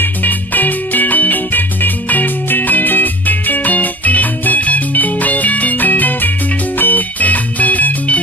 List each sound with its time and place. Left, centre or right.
0.0 s music: left